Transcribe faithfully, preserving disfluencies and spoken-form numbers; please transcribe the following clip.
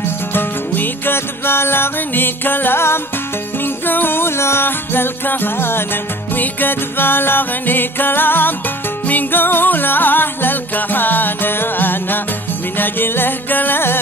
وقد بلغني كلام من قول أهل الكهانة، وقد بلغني كلام من قول أهل الكهانة، أنا من أجله قلب.